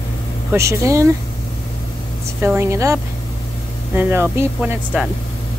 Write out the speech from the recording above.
Push it in, it's filling it up, and it'll beep when it's done.